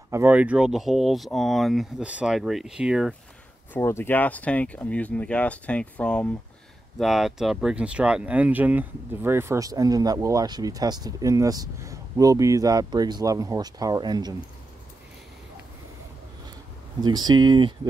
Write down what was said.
I've already drilled the holes on this side right here for the gas tank. I'm using the gas tank from that Briggs & Stratton engine. The very first engine that will actually be tested in this will be that Briggs 11 horsepower engine. As you can see,